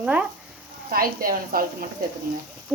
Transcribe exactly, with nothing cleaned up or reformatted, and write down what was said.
காய்க்கு தேவையான சால்ட் மட்டும் சேர்த்துக்கோங்க.